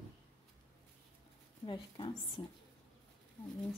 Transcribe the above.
Vai ficar assim, ó.